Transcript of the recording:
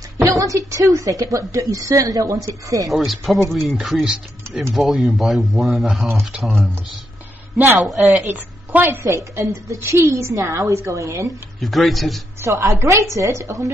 You don't want it too thick, but you certainly don't want it thin. Oh, it's probably increased in volume by 1.5 times. Now, it's quite thick, and the cheese now is going in. You've grated. So I grated 100.